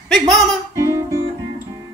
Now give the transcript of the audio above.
Big Mama!